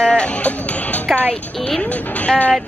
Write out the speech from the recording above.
Op kaai 1.